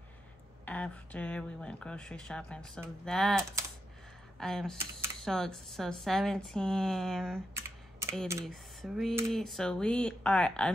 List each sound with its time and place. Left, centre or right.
0.7 s speech: centre